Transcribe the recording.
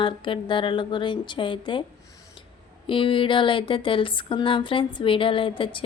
Market ధరల గురించి అయితే ఈ వీడియోలో అయితే తెలుసుకుందాం ఫ్రెండ్స్. వీడియోలో అయితే.